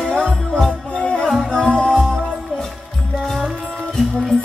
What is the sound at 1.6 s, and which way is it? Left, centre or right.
Music, left.